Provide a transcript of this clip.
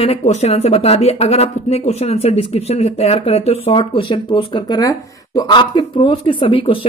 मैंने question answer बता दिए। अगर आप उतने question answer description में तैयार कर लेते हो, short question pros कर रहा है, तो आपके प्रोज के सभी क्वेश्चन।